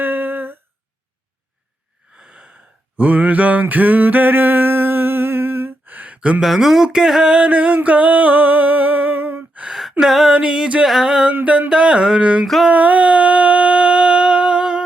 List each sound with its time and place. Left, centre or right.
0.0 s humming: right
2.1 s gasp: right
3.0 s a sound: right
6.4 s speech: centre
7.5 s music: right
7.9 s a sound: right
10.0 s speech: centre
10.3 s music: right
11.0 s speech: centre
12.6 s a sound: right